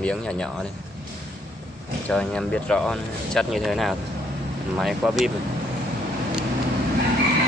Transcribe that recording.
Miếng nhỏ nhỏ này cho anh em biết rõ chất như thế nào. Máy quá vip.